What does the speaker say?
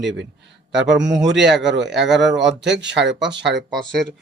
নেবেন। তারপর মুহুরি 11, 11-র অর্ধেক 5.5, 5.5-এর।